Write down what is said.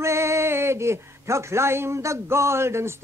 Ready to climb the golden.